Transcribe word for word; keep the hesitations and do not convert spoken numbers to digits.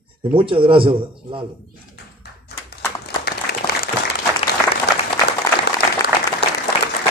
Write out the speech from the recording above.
Y muchas gracias, Lalo.